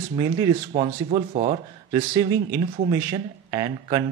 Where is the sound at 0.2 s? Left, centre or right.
Centre.